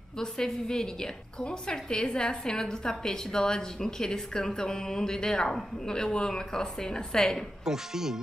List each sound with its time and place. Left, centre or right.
0.2 s a woman's voice: centre
7.6 s speech: centre